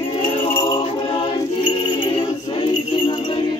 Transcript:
Преобразился еси на горе.